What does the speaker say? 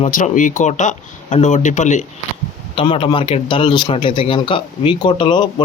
సంవత్సరం V Kota and Vaddipalli tomato market ధరలు చూసుకున్నట్లయితే కనుక వీకోటలో.